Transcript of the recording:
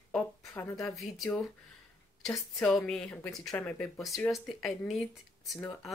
up another video, just tell me. I'm going to try my best. But seriously, I need to know how.